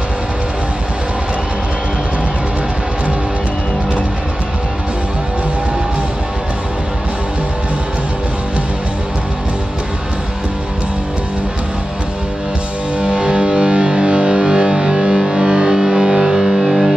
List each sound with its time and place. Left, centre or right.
13.0 s music: right
16.3 s music: centre